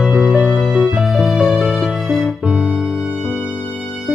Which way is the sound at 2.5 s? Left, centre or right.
Centre.